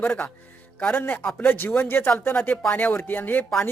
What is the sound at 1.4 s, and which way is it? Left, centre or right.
Speech, left.